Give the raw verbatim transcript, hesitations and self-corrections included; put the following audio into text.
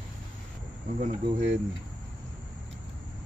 I'm gonna go ahead and